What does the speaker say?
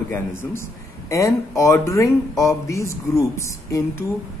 Organisms and ordering of these groups into